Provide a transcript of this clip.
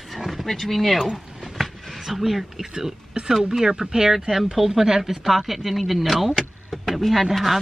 Which we knew. So we are prepared. Sam pulled one out of his pocket, didn't even know that we had to have.